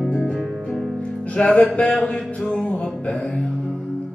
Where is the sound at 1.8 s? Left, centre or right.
Centre.